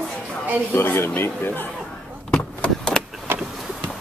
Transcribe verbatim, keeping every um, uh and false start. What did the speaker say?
And You want to get a meat dish?